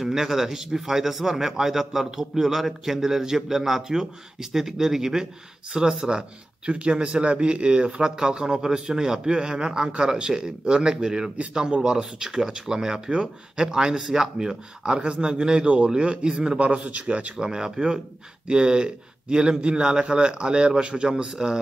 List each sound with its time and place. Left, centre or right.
0.0 s speech: centre
15.0 s a man's voice: right
16.5 s speech: right
17.4 s a man's voice: centre